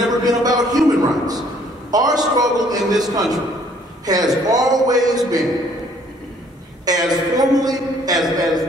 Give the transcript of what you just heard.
Never been about human rights. Our struggle in this country has always been, as formally, as